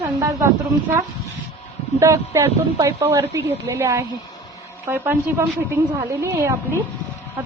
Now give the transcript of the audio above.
संडास बाथरूमचा डग, त्यातून पाईपावरती घेतलेले आहे. पाईपांची पण फिटिंग झालेली आहे आपली.